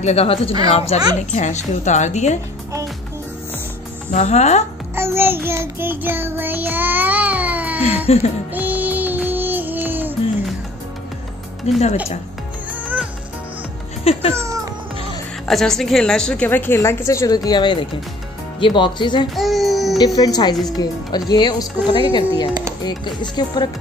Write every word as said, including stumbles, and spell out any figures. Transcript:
लगा हुआ था जो नवाबजादी ने खींच के उतार दिया। महा जिंदा बच्चा। अच्छा, उसने खेलना शुरू किया भाई। खेलना किसे शुरू किया भाई? देखें, ये बॉक्सेस हैं डिफरेंट साइजेस के, और ये उसको पता क्या करती है, एक इसके ऊपर।